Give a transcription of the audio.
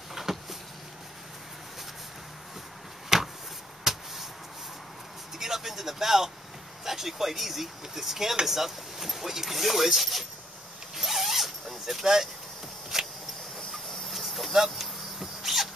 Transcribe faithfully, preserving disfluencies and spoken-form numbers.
To get up into the bow, it's actually quite easy. With this canvas up, what you can do is unzip that. This comes up.